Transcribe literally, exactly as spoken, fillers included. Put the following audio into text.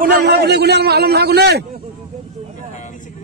Gune gune gune alam gune.